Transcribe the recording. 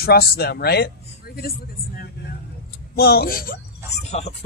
Trust them, right? Or you could just look at Snapchat. Well, Stop.